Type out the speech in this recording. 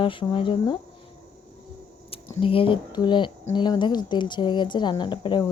সময়ের জন্য। ঠিক আছে, তুলে নিলাম। দেখো তেল ছেড়ে গেছে, রান্নাটা প্রায়।